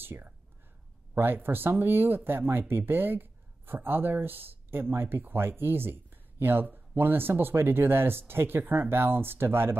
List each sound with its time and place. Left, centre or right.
0.0 s speech: right